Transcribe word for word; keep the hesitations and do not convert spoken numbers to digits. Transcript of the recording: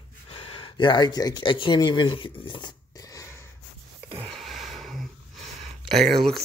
Yeah, I, I, I can't even. I gotta look.